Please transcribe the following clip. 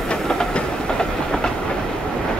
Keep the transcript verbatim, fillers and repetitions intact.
(no speech)